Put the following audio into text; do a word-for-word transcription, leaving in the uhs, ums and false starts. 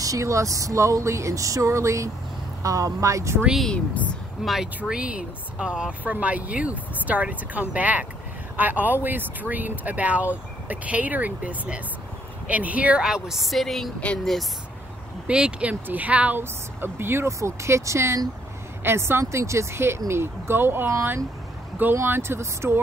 Sheila, slowly and surely, uh, my dreams, my dreams uh, from my youth started to come back. I always dreamed about a catering business. And here I was sitting in this big empty house, a beautiful kitchen, and something just hit me. Go on, go on to the store.